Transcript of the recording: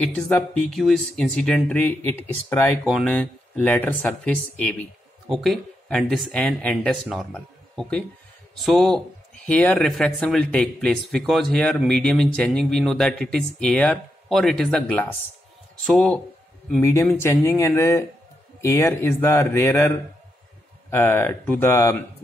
It is the PQ is incident ray, it strike on a lateral surface AB. Okay, and this N N dash normal. Okay, so here refraction will take place because here medium is changing. We know that it is air or it is the glass. So medium is changing and air is the rarer to the